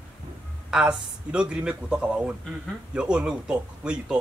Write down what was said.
As you no gree make we talk our own, your own wey we talk, wey you talk.